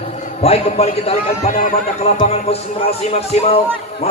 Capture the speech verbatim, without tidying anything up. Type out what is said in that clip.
Baik, kembali kita alihkan pandangan mata ke lapangan, konsentrasi maksimal.